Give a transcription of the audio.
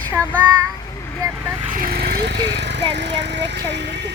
সবাই যাচ্ছি জানি আমরা।